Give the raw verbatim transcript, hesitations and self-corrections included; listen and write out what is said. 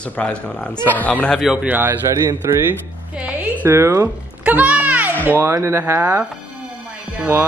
Surprise going on. So I'm gonna have you open your eyes. Ready? In three, Okay. two, Come on! One and a half. Oh my god.